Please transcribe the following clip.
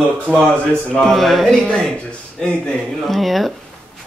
Little closets and all that. Anything, just anything, you know. Yep.